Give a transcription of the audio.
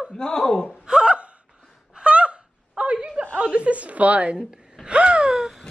No. Oh, this is fun.